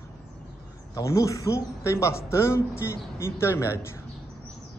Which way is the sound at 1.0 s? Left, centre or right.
Left.